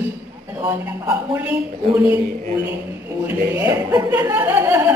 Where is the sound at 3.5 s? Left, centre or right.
Centre.